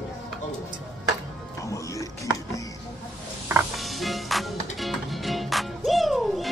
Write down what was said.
I'm a lit kid.